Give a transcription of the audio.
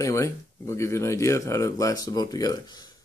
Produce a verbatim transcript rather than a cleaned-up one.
Anyway, we'll give you an idea of how to lash the boat together.